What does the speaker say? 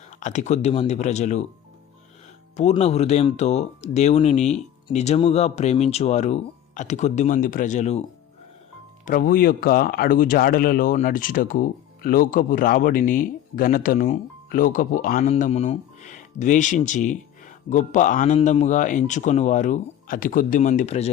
అతి కొద్ది మంది ప్రజలు. పూర్ణ హృదయంతో దేవునిని నిజముగా ప్రేమించువారు అతి కొద్ది మంది ప్రజలు. ప్రభు యొక్క అడుగు జాడలలో నడుచుటకు లోకపు రాబడిని, ఘనతను, లోకపు ఆనందమును ద్వేషించి గొప్ప ఆనందముగా ఎంచుకొనువారు అతి కొద్ది మంది ప్రజలు.